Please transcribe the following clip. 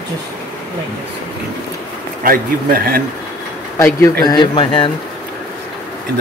Just like this. I give my hand. I give my hand. In